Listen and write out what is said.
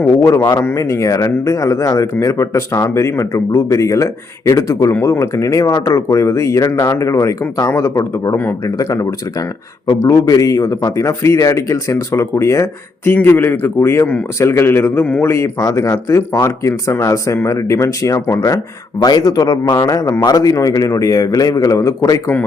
ஒவ்வொரு வாரமுமே நீங்கள் 2 அல்லது அதற்கு மேற்பட்ட ஸ்ட்ராபெரி மற்றும் ப்ளூபெரிகளை எடுத்துக்கொள்ளும் போது உங்களுக்கு நினைவாற்றல் குறைவது 2 ஆண்டுகள் வரைக்கும் தாமதப்படுத்தப்படும் அப்படின்றத கண்டுபிடிச்சிருக்காங்க. இப்போ ப்ளூபெரி வந்து பார்த்தீங்கன்னா ஃப்ரீ ரேடிக்கல்ஸ் என்று சொல்லக்கூடிய தீங்கு விளைவிக்கக்கூடிய செல்களிலிருந்து மூளையை பாதுகாத்து Parkinson, Alzheimer, dementia போன்ற வயது தொடர்பான அந்த மறதி நோய்களினுடைய விளைவுகளை வந்து குறைக்கும்.